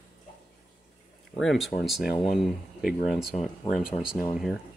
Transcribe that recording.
Ramshorn snail, one big ramshorn snail in here.